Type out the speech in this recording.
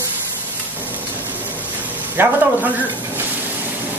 然后倒入汤汁。